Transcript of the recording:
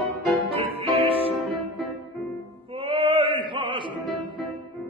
Gewiss, ei Hasen.